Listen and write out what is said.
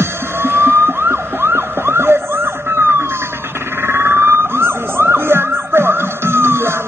Yes. This is Tian Store. Tian.